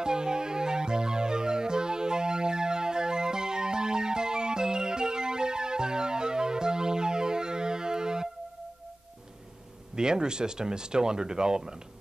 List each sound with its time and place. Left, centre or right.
0.0 s music: right
9.9 s speech: right